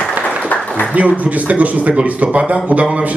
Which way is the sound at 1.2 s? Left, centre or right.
Right.